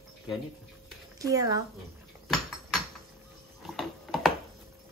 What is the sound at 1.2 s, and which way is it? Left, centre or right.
Speech, centre.